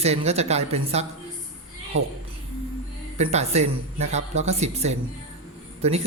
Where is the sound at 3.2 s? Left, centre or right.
Centre.